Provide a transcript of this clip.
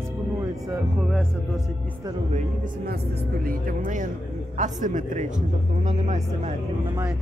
Експонується колеса досить і старовинні, 18 століття. Вона є асиметрична, тобто вона не має симетрії, вона має